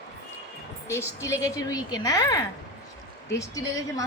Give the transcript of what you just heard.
Tasty লেগেছে রুইকে না? Tasty লেগেছে।